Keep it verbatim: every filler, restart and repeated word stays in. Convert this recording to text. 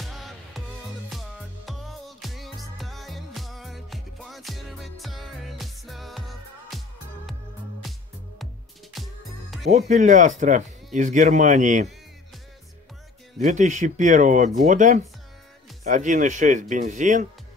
Opel Astra из Германии две тысячи первого года, один и шесть бензин.